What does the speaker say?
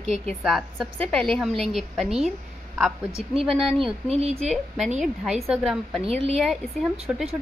के साथ। सबसे पहले हम लेंगे पनीर। आपको जितनी बनानी उतनी लीजिए। मैंने ये 250 ग्राम पनीर लिया है। इसे हम छोटे छोटे